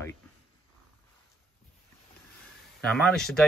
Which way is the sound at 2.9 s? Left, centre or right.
Centre.